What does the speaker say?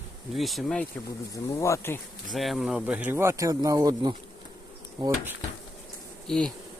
Дві сімейки будуть зимувати, взаємно обігрівати одна одну. От. І